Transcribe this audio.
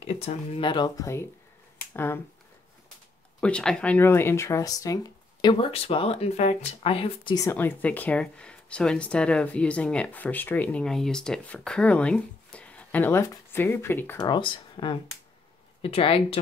It's a metal plate, which I find really interesting. It works well. In fact, I have decently thick hair, so instead of using it for straightening, I used it for curling, and it left very pretty curls. It dragged.